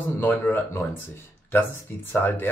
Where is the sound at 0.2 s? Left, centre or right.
Left.